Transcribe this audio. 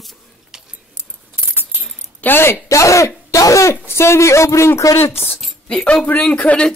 Daddy! Daddy! Daddy! Say the opening credits! The opening credits!